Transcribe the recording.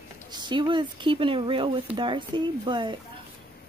She was keeping it real with Darcy, but